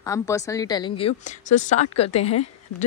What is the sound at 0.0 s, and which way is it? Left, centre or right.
A woman's voice, centre.